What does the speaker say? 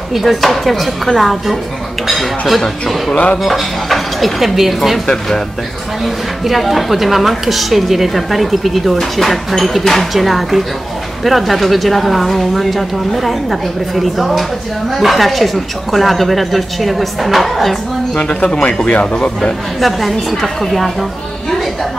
I dolcetti al cioccolato. Dolcetto al cioccolato e tè verde. Con tè verde. In realtà potevamo anche scegliere tra vari tipi di dolci, tra vari tipi di gelati, però dato che il gelato l'avevamo mangiato a merenda abbiamo preferito buttarci sul cioccolato per addolcire questa notte. Ma in realtà tu mi hai copiato, vabbè. Va bene, sì, ti ho copiato.